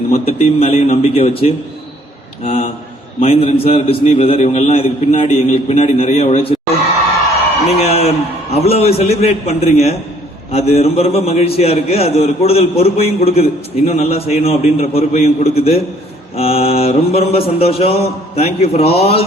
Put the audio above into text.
மொத்த டீம் மேலேயும் நம்பிக்கை வச்சு மகேந்திரன் sir, Disney brother, இவங்கெல்லாம் இதுக்கு பின்னாடி, எங்களுக்கு பின்னாடி நிறைய உழைச்சி நீங்க அவ்வளவு செலிப்ரேட் பண்றீங்க. அது ரொம்ப ரொம்ப மகிழ்ச்சியா இருக்கு. அது ஒரு கூடுதல் பொறுப்பையும் கொடுக்குது, இன்னும் நல்லா செய்யணும் அப்படின்ற பொறுப்பையும் கொடுக்குது. ரொம்ப ரொம்ப சந்தோஷம். Thank you for all.